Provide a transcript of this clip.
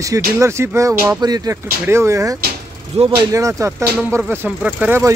इसकी डीलरशिप है, वहाँ पर ये ट्रैक्टर खड़े हुए हैं। जो भाई लेना चाहता है नंबर पर संपर्क करे भाई।